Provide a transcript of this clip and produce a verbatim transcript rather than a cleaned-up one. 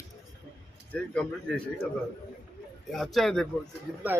చేసి కంప్లీట్ చేసి కదా. ये अच्छा है, देखो कितना।